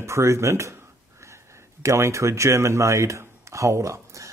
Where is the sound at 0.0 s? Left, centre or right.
Right.